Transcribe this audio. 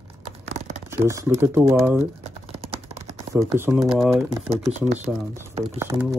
Just look at the wallet. Focus on the wallet and focus on the sounds. Focus on the